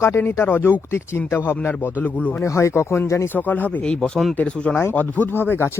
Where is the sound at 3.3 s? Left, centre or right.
Left.